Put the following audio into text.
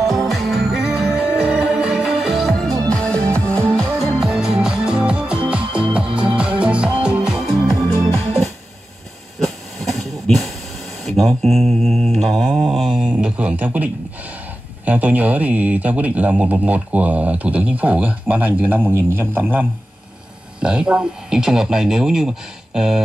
Chế độ thì nó được hưởng theo quyết định, theo tôi nhớ thì theo quyết định là 111 của Thủ tướng Chính phủ cơ, ban hành từ năm 1985. Đấy, những trường hợp này nếu như mà